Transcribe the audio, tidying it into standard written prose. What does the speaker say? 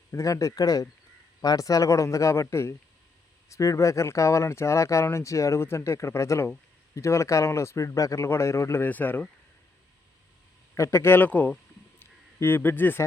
ఎందుకంటే ఇక్కడే పాఠశాల కూడా ఉంది కాబట్టి స్పీడ్ బ్రేకర్లు కావాలని చాలా కాలం నుంచి అడుగుతుంటే ఇక్కడ ప్రజలు ఇటీవల కాలంలో స్పీడ్ బ్రేకర్లు కూడా ఈ రోడ్లు వేశారు. ఎట్టకేలకు ఈ బ్రిడ్జి.